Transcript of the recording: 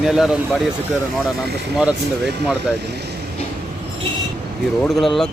ಎಲ್ಲಾರು ಒಂದು ಬಾಡಿಗೆ ಸಿಕ್ಕಿದ್ರೆ ನೋಡೋಣ ಅಂತ ಸುಮಾರು ಹೊತ್ತಿಂದ ವೆಯ್ಟ್ ಮಾಡ್ತಾ ಇದ್ದೀನಿ. ಈ ರೋಡ್ಗಳೆಲ್ಲ.